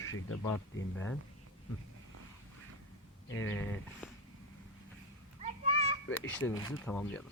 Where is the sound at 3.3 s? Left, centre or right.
Centre.